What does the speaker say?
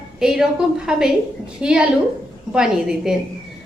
এই রকমভাবেই ঘি আলু বানিয়ে দিতেন।